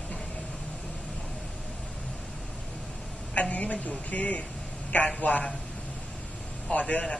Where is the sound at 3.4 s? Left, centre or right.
Left.